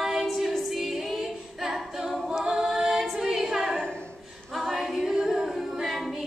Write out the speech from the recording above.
To see that the ones we hurt are you and me.